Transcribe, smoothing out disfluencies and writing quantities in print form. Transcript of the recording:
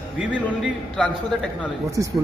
We will only transfer the technology.